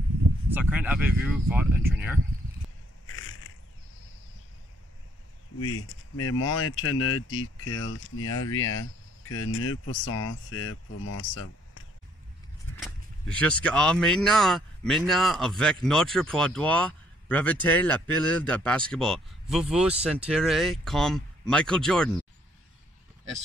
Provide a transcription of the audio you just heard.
Sans crainte, avez-vous votre entraîneur? Oui, mais mon entraîneur dit qu'il n'y a rien que nous puissions faire pour mon cerveau. Jusqu'à maintenant, avec notre produit breveté, la pilule de basketball, vous vous sentirez comme Michael Jordan. Est-ce